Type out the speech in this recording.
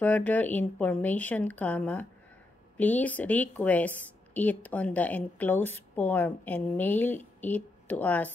Further information, please request it on the enclosed form and mail it to us.